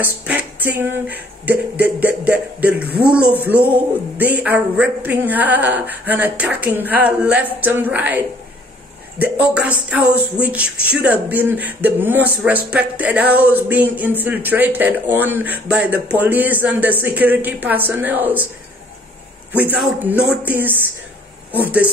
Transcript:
Respecting the rule of law, they are raping her and attacking her left and right. The august house, which should have been the most respected house, being infiltrated on by the police and the security personnel without notice of the